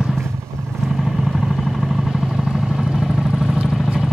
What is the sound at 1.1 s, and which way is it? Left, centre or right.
Vehicle, centre.